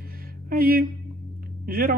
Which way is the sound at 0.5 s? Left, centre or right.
Right.